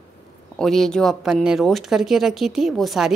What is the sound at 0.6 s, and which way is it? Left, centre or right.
Speech, centre.